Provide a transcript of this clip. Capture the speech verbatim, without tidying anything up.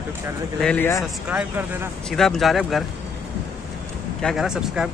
ले लिया, सब्सक्राइब कर देना। सीधा हम जा रहे हैं अब घर। क्या कह रहा, सब्सक्राइब।